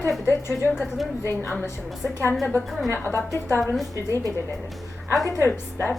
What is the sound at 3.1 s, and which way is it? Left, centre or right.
Speech, left.